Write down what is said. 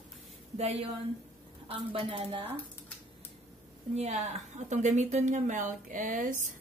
Dayon ang banana. Nya, atong gamiton nga milk is